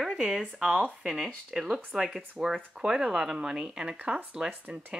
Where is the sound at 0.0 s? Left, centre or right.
Centre.